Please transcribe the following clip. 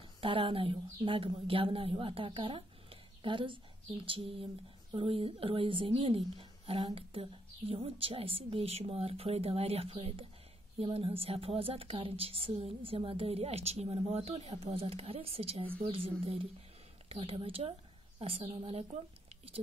ترانہ ہیوٗ، نغمہٕ گٮ۪ونہ ہیوٗ عطا کران۔ غرض، یِم چھِ یِم رویہِ زٔمیٖنٕکۍ رنٛگ تہٕ یِہُنٛد چھُ اَسہِ بے شُمار فٲیدٕ، واریاہ فٲیدٕ۔ یِمن ہٕنٛز حفاظت کرٕنۍ چھِ سٲنۍ ذِمہ دٲری۔ اَسہِ چھِ یِمن واتُن، حفاظت کرٕنۍ، سُہ چھِ اَسہِ بٔڑ ذِمہٕ دٲری۔ ٹاٹھا بچو، السلام علیکم۔